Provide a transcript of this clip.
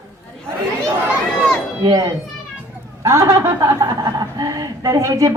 Yes. तर हे जे.